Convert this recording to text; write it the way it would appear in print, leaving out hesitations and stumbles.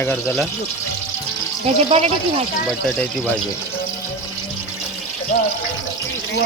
काय करताला? त्याची बटाट्याची भाजी. बटाट्याची भाजी.